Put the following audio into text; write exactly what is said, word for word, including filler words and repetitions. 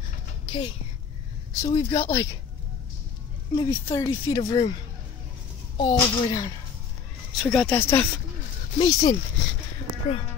Okay, so we've got like maybe thirty feet of room all the way down. So we got that stuff. Mason, bro.